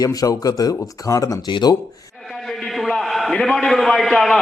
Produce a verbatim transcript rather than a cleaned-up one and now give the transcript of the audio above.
M Shoukath ഉദ്ഘാടനം ചെയ്തു. തകർക്കാൻ വേണ്ടിയിട്ടുള്ള നിലപാടുകളുമായിട്ടാണ്.